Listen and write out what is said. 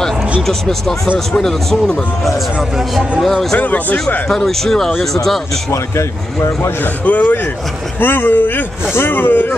You just missed our first win of the tournament. That's rubbish. No, it's not rubbish. Penalty shootout against the Dutch. Just won a game. Where was you? Where were you? Where were you? Where were you?